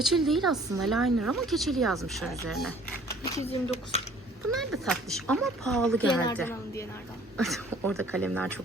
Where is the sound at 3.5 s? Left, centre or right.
Centre.